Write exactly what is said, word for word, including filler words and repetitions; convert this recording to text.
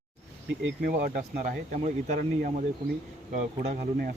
ही एकमेव अट असणार आहे. त्यामुळे इतरांनी यामध्ये कुणी अ, खोडा घालू नये.